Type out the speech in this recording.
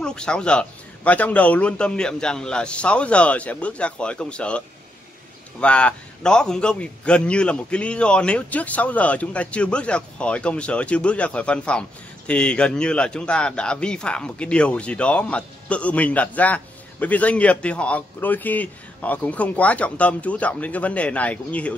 Lúc 6 giờ và trong đầu luôn tâm niệm rằng là 6 giờ sẽ bước ra khỏi công sở. Và đó cũng có gần như là một cái lý do, nếu trước 6 giờ chúng ta chưa bước ra khỏi công sở, chưa bước ra khỏi văn phòng thì gần như là chúng ta đã vi phạm một cái điều gì đó mà tự mình đặt ra. Bởi vì doanh nghiệp thì họ đôi khi họ cũng không quá trọng tâm, chú trọng đến cái vấn đề này, cũng như hiệu.